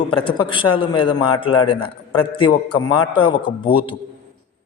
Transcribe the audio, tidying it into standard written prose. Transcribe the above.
ప్రతిపక్షాల మీద మాట్లాడిన ప్రతి ఒక్క మాట ఒక బూతు.